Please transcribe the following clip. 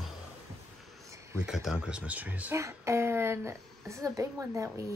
We cut down Christmas trees. Yeah, and this is a big one that we